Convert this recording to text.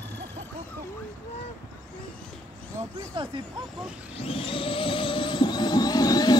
En plus, ça c'est propre, hein.